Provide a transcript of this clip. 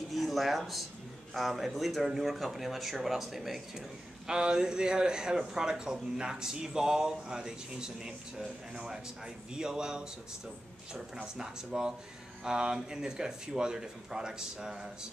Labs. I believe they're a newer company. I'm not sure what else they make. Do you know? They had a product called Noxivol. They changed the name to Noxivol, so it's still sort of pronounced Noxivol. And they've got a few other different products.